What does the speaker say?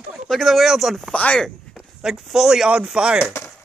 Look at the whales on fire. Like fully on fire.